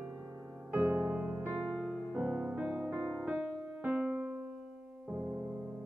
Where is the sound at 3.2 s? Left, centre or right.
Centre.